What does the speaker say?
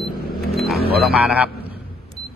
ผลออกมานะครับ